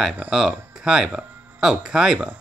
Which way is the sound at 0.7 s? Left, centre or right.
Centre.